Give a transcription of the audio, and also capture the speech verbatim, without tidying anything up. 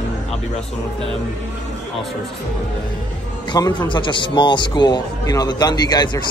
I'll be wrestling with him, all sorts of stuff like that. Coming from such a small school, you know, the Dundee guys are